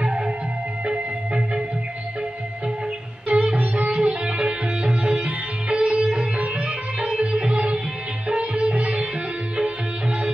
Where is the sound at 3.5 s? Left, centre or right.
Right.